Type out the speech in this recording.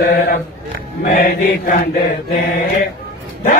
رب میݙی کنڈ تے۔